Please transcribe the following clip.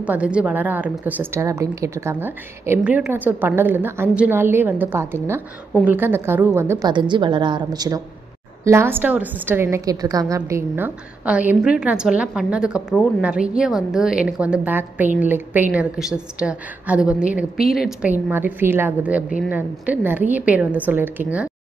பதிஞ்சு வளர ஆரம்பிக்கும் சிஸ்டர் அப்படின்னு கேட்டிருக்காங்க. எம்ப்ரியோ ட்ரான்ஸ்ஃபர் பண்ணதுலேருந்து 5 நாள்லேயே வந்து பார்த்திங்கன்னா உங்களுக்கு அந்த கரு வந்து பதிஞ்சு வளர ஆரம்பிச்சிடும். லாஸ்ட்டாக ஒரு சிஸ்டர் என்ன கேட்டிருக்காங்க அப்படின்னா, எம்ப்ரியோ ட்ரான்ஸ்ஃபர்லாம் பண்ணதுக்கப்புறம் நிறைய வந்து எனக்கு வந்து back pain, leg pain இருக்குது சிஸ்டர், அது வந்து எனக்கு பீரியட்ஸ் பெயின் மாதிரி ஃபீல் ஆகுது அப்படின்னுட்டு நிறைய பேர் வந்து சொல்லியிருக்கீங்க.